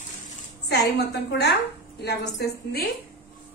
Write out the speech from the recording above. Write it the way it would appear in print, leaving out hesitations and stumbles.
శారీ మొత్తం కూడా ఇలాగ వచ్చేస్తుంది.